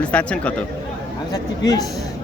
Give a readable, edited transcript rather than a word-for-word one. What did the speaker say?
চাচ্ছেন কত? আমি চাচ্ছি 20।